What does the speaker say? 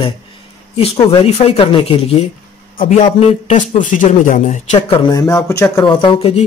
है। इसको वेरीफाई करने के लिए अभी आपने टेस्ट प्रोसीजर में जाना है, चेक करना है। मैं आपको चेक करवाता हूं कि जी।